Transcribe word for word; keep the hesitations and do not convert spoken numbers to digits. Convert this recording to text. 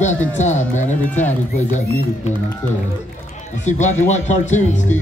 Back in time, man. Every time he plays that music, man, I tell you. I see black and white cartoons, Steve.